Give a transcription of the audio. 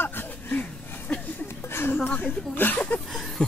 Makakita kuya.